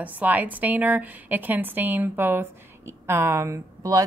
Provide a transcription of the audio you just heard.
Slide stainer. It can stain both blood.